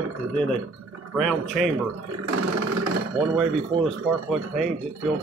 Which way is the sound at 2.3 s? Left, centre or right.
Right.